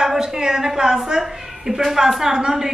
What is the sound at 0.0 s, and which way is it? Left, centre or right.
A woman's voice, centre.